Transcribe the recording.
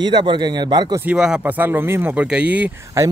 Porque en el barco sí vas a pasar lo mismo, porque allí hay